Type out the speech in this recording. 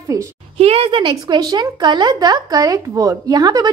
Fish. Here is the next question, colour the correct word. यहाँ पे।